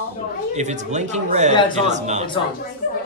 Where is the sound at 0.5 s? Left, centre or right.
Right.